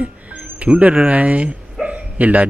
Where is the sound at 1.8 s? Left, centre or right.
Right.